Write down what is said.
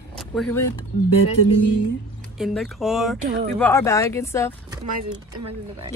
We're here with Bethany in the car. We brought our bag and stuff. Mine's in the bag.